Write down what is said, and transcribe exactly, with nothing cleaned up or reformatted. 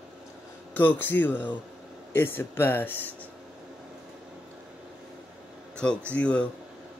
Coke Zero is the best. Coke Zero.